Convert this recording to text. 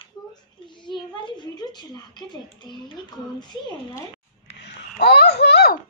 तो ये वाली वीडियो चला के देखते हैं, ये कौन सी है यार। ओहो।